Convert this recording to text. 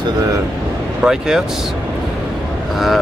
To the breakouts.